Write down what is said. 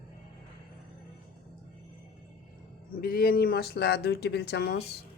বিরিয়ানি মশলা 2 table চামচ।